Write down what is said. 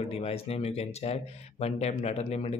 Device name you can check. One tap data limit.